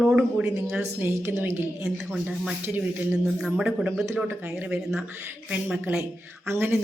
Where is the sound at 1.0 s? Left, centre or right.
Right.